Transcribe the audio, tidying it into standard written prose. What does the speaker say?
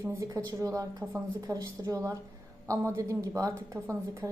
Keyfinizi kaçırıyorlar, kafanızı karıştırıyorlar. Ama dediğim gibi artık kafanızı